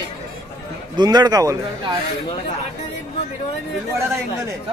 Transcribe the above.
धुंदड़ का बोल रहे?